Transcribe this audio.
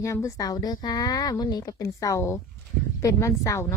ยามมื้อเช้าเด้อค่ะ มื้อนี้ก็เป็นเสาร์ เป็นวันเสาร์เนาะ